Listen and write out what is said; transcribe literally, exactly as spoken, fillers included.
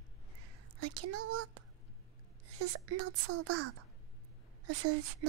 Like, you know what? This is not so bad. This is